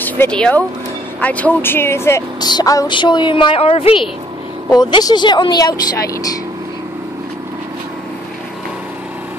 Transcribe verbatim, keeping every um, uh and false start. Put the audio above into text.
Video, I told you that I would show you my R V. Well, this is it on the outside.